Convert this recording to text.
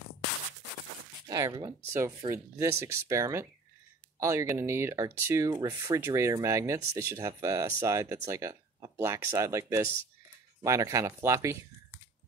Hi everyone, so for this experiment, all you're going to need are two refrigerator magnets. They should have a side that's like a black side like this. Mine are kind of floppy.